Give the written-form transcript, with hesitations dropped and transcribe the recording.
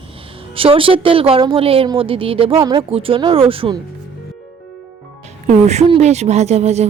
সর্ষের তেল গরম হলে এর মধ্যে দিয়ে দেবো আমরা কুচনো রসুন। রসুন বেশ ভাজা ভাজা।